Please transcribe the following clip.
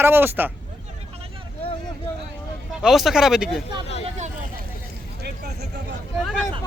খারাপ অবস্থা, অবস্থা খারাপ এদিকে।